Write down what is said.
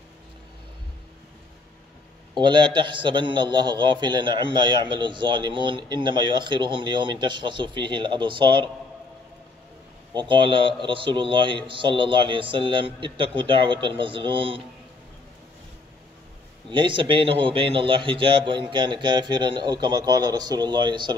ولا تحسبن الله غافلا عما يعمل الظالمون، إنما يؤخرهم ليوم تشخص فيه الأبصار. وقال رسول الله صلى الله عليه وسلم: اتقوا دعوة المظلوم، ليس بينه وبين الله حجاب وإن كان كافرا، أو كما قال رسول الله صلى